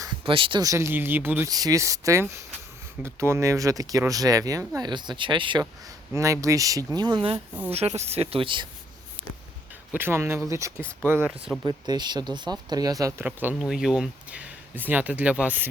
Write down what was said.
Бачите, вже лілії будуть цвісти. Бутони вже такі рожеві. Означає, що в найближчі дні вони вже розцвітуть. Хочу вам невеличкий спойлер зробити щодо завтра. Я завтра планую зняти для вас.